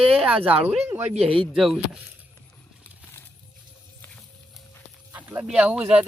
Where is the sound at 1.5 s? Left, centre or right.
Centre.